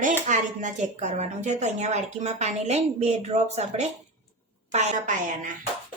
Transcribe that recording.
આ રીતના ચેક કરવાનું છે. તો અહીંયા વાડકીમાં પાણી લઈને બે ડ્રોપ્સ આપણે પાયાના.